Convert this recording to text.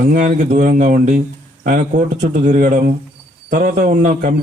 సంఘానికి దూరంగా ఉండి ఆయన కోర్టు చుట్టూ తిరగడము, తర్వాత ఉన్న.